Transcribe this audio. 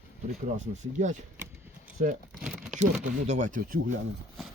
Прекрасно сидять. Все чітко. Ну, давайте оцю глянемо.